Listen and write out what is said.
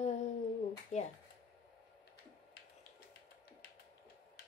Yeah.